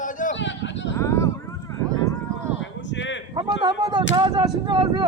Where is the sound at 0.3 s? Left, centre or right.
Left.